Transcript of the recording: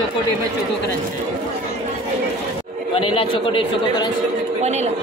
Choco dip है, choco crunch है। Vanilla choco dip, choco crunch. Vanilla.